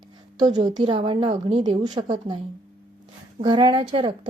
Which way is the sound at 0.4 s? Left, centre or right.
Centre.